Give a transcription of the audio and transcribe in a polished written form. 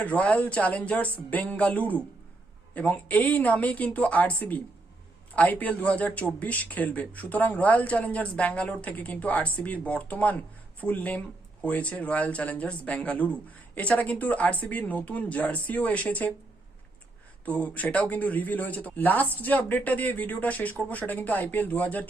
Royal Challengers Bengaluru, এবং এই নামেই কিন্তু আরসিবি আইপিএল 2024 খেলবে। সুতরাং রয়্যাল চ্যালেঞ্জার্স ব্যাঙ্গালোর থেকে কিন্তু আরসিবির বর্তমান ফুল নেম হয়েছে রয়্যাল চ্যালেঞ্জার্স বেঙ্গালুরু। এছাড়া কিন্তু আরসিবির নতুন জার্সিও এসেছে, তো সেটাও কিন্তু রিভিল হয়েছে। তো লাস্ট যে আপডেটটা দিয়ে ভিডিওটা শেষ করবো সেটা কিন্তু আইপিএল 2000।